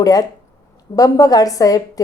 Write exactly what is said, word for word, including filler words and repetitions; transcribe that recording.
एवढ्यात बंबगाडसाहेब.